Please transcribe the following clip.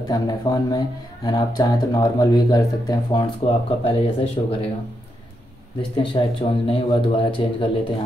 हैं अपने फ़ोन में। एंड आप चाहें तो नॉर्मल भी कर सकते हैं, फ़ॉन्ट्स को आपका पहले जैसा शो करेगा। देखते हैं शायद चेंज नहीं हुआ, दोबारा चेंज कर लेते हैं।